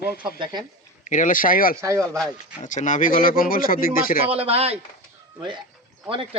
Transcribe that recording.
বল সব দেখেন। এটা হলো শাহিওয়াল। সাইওয়াল ভাই। আচ্ছা, নাভি গলা কম্বল সব দিক দিয়ে সেরা। বলে ভাই, ওই অনেক।